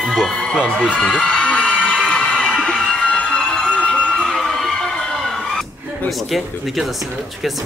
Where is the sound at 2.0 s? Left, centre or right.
Centre.